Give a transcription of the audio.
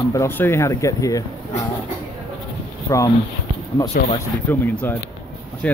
But I'll show you how to get here from, I'm not sure if I should be filming inside. I'll show you.